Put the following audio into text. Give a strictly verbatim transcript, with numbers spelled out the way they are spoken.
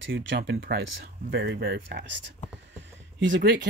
to jump in price very, very fast. He's a great